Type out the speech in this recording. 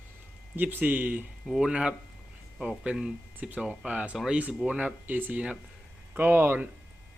24 โวลต์นะครับ ออกเป็น 12 220 โวลต์นะครับ AC นะครับ ก็